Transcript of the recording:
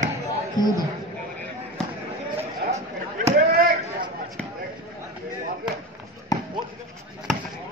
14.